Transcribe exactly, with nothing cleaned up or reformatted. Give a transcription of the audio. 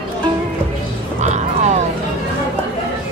Wow.